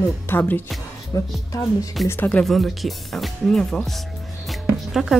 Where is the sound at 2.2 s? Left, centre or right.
Left.